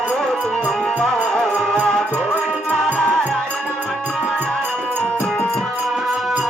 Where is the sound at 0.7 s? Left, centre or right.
Centre.